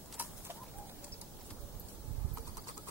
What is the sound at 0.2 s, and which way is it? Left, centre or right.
Bird, right.